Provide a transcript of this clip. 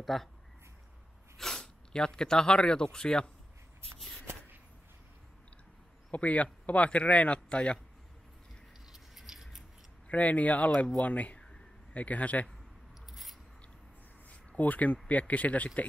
Jatketaan harjoituksia. Kopia kovasti reenattaa ja reeniä alle vaan, niin eiköhän se 60 sieltä sitten.